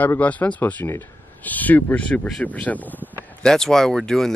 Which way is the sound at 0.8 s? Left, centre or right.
Left.